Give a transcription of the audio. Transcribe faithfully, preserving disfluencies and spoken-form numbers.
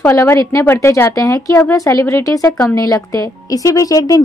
Follower इतने बढ़ते जाते हैं कि अब वे सेलिब्रिटी से कम नहीं लगते। इसी बीच एक दिन।